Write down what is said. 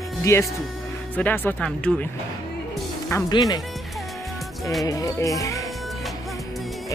Dears too. So that's what I'm doing. I'm doing a.